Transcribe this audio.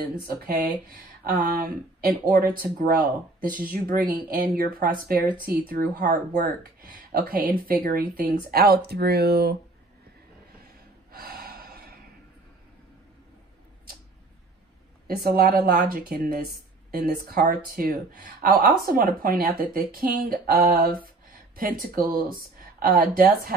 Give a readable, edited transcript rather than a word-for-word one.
Okay, in order to grow. This is you bringing in your prosperity through hard work, okay, and figuring things out through. There's a lot of logic in this card too. I also want to point out that the King of Pentacles does have